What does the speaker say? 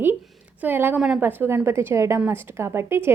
So ఎలాగో మనం పసుపు గణపతి చేయడం మస్ట్ కాబట్టి.